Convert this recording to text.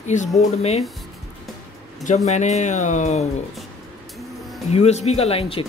इस बोर्ड में जब मैंने USB का लाइन चेक